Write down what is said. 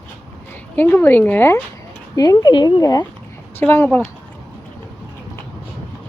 எங்கே போகிறீங்க? எங்கே எங்கே? சரி வாங்க போகலாம்.